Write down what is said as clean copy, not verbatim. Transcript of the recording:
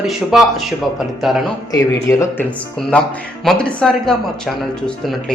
శుభ అశుభ ఫలితాలను ఈ వీడియోలో తెలుసుకుందాం. మొదటిసారిగా మా ఛానల్ చూస్తున్నట్లయితే